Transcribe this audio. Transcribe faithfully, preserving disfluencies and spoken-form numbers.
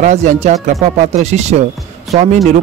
महाराज यांच्या कृपापात्र शिष्य स्वामी निरूप.